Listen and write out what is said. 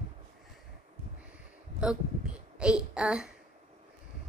Okay.